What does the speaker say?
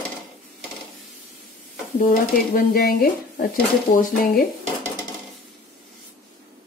दोनों केक बन जाएंगे, अच्छे से पोंछ लेंगे।